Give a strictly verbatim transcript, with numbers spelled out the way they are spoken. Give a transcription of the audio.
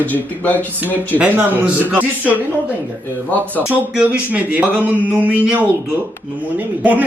Çektik belki Snapchat. Hemen mızıka. Siz söyleyin, oradan gel. Ee, WhatsApp. Çok görüşmediğim, aramın numune oldu. Numune mi? O ne?